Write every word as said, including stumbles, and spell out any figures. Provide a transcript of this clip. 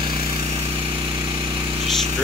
Just